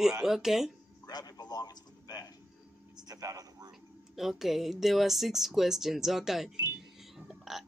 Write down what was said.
Okay. Grab your belongings from the bed and step out of the room. Okay, there were 6 questions. Okay.